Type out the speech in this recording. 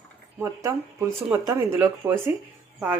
మొత్తం పులుసు మొత్తం ఇందులోకి పోసి బాగా.